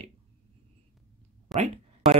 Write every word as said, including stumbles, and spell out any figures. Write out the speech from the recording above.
Right?